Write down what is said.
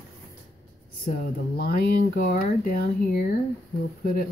So the Lionguard down here, we'll put it